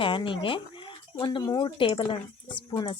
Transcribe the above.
ಪ್ಯಾನಿಗೆ ಒಂದು 3 table spoon.